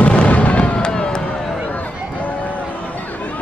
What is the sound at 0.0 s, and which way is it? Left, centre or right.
Fireworks, left.